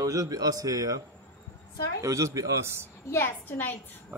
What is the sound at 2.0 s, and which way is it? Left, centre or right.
Speech, right.